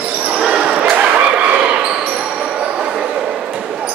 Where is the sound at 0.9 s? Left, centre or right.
Right.